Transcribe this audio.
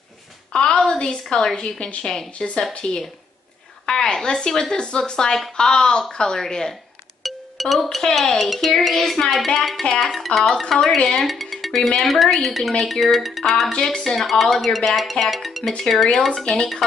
All of these colors you can change. It's up to you. All right, let's see what this looks like all colored in. Okay, here is my backpack all colored in. Remember, you can make your objects and all of your backpack materials any color.